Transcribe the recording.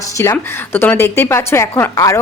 আসছিলাম। তো তোমরা দেখতেই পাচ্ছ এখন আরও।